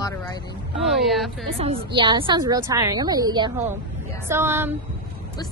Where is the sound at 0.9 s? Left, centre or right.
Centre.